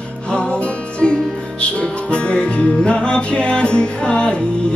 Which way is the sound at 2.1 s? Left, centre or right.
Left.